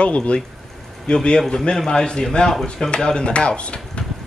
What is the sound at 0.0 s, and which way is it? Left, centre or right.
A man's voice, left.